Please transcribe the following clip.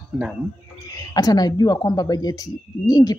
Naam. Hata najua kwamba bajeti nyingi.